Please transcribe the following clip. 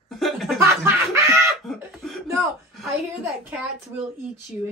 No, I hear that cats will eat you.